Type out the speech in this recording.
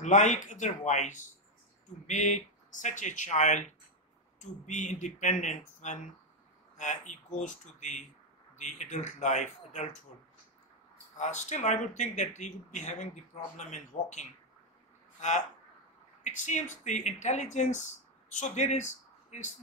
Like otherwise, to make such a child to be independent when he goes to the adult life, adulthood. Still, I would think that he would be having the problem in walking. It seems the intelligence, so there is